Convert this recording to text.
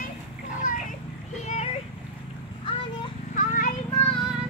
Here on Hi, Mom.